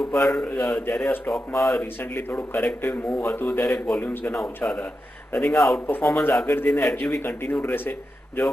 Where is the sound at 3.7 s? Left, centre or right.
Centre.